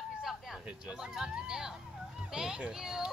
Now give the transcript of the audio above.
Yourself down. I'm gonna knock you down. Thank you.